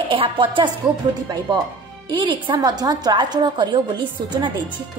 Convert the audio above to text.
ଏହା 50କୁ ବୃଦ୍ଧି ପାଇବ। ଇ ରିକ୍ସା ମଧ୍ୟ ଚଳାଚଳ କରିବ ବୋଲି ସୂଚନା ଦେଇଛି।